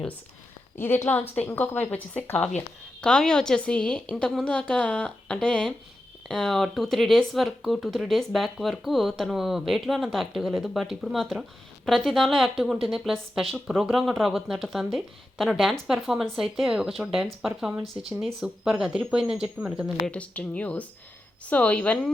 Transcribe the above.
News. ఇది ఎట్లా ఉంచితే ఇంకొక వైపు వచ్చేసి కావ్య. కావ్య వచ్చేసి ఇంతకుముందు దాకా అంటే 2-3 డేస్ వరకు, 2-3 డేస్ బ్యాక్ వరకు తను వెయిట్లో అంత యాక్టివ్గా లేదు. బట్ ఇప్పుడు మాత్రం ప్రతి దానిలో యాక్టివ్గా ఉంటుంది. Plus special programme కూడా రాబోతున్నట్టు తంది. తను డ్యాన్స్ పెర్ఫార్మెన్స్ అయితే ఒక చోట డ్యాన్స్ పర్ఫార్మెన్స్ ఇచ్చింది, సూపర్గా అదిరిపోయిందని చెప్పి మనకు latest news. So ఇవన్నీ.